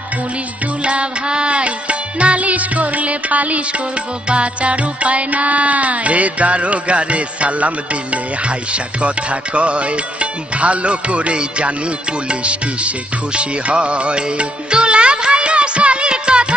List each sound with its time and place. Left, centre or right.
0.8 s music: right
4.3 s music: right